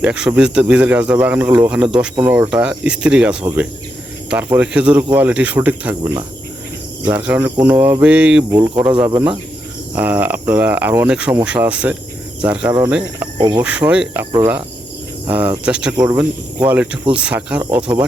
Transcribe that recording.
100 বীজের গাছ দিয়ে বাগান করলে ওখানে 10-15টা স্ত্রী গাছ হবে, তারপরে খেজুরের কোয়ালিটি সঠিক থাকবে না, যার কারণে কোনোভাবেই ভুল করা যাবে না। আপনারা আরও অনেক সমস্যা আছে, যার কারণে অবশ্যই আপনারা চেষ্টা করবেন কোয়ালিটিফুল সাকার অথবা।